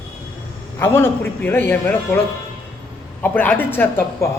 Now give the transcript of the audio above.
அவனை பிடிப்பியல என் மேலே கொலை. அப்படி அடித்தா தப்பா?